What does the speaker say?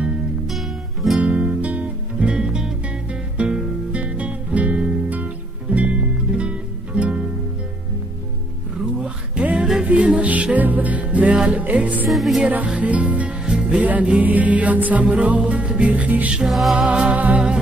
רוח ערב ינשב, מעל עשב ירחף, ויניע צמרות ברכישה.